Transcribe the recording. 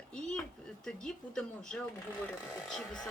І тоді будемо вже обговорювати, чи